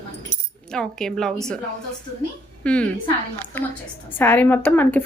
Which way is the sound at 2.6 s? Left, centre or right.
Centre.